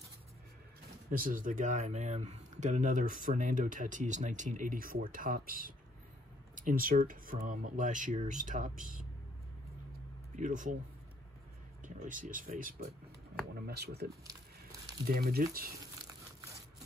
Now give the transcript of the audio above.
This is the guy, man. Got another Fernando Tatis 1984 Topps insert from last year's Topps. Beautiful. Can't really see his face, but I don't want to mess with it. Damage it.